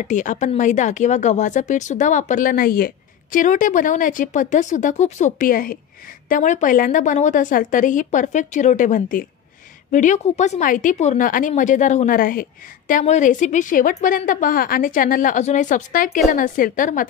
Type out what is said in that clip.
आपण मैदा किंवा गव्हाचं पीठ सुद्धा वापरलं नाहीये. चिरोटे बनवण्याची पद्धत सुद्धा खूप सोपी आहे, त्यामुळे पहिल्यांदा बनवत असाल तरीही परफेक्ट चिरोटे बनतील. व्हिडिओ खूपच माहितीपूर्ण आणि मजेदार होणार आहे, त्यामुळे रेसिपी शेवटपर्यंत पहा आणि चॅनलला अजूनही सबस्क्राईब केलं नसेल तर मात्र.